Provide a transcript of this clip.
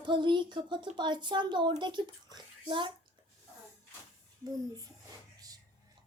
Kapalıyı kapatıp açsam da oradakiler bunun yüzünden.